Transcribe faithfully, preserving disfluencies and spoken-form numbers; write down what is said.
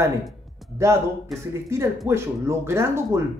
Gane, dado que se le estira el cuello logrando golpear.